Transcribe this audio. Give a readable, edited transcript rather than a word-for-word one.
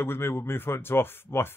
With me, we'll move on to my